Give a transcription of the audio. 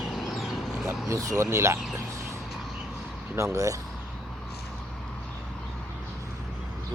ครับอยู่สวนนี่แหละ พี่น้องเอ้ย